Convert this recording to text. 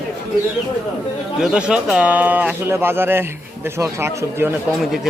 প্রিয় দর্শক, আসলে বাজারে দেশ শাক সবজি অনেক কমই দেখতে।